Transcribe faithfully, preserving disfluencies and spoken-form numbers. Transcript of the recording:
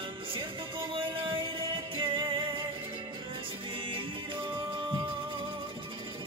Cierto como el aire que respiro.